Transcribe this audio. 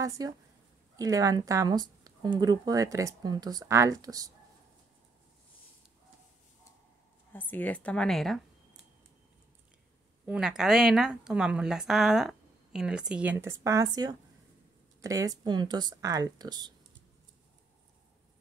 Y levantamos un grupo de 3 puntos altos. Así, de esta manera. Una cadena, tomamos la lazada, en el siguiente espacio, 3 puntos altos.